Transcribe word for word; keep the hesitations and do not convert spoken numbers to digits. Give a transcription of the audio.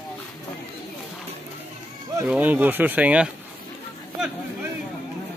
Rong gosu senga.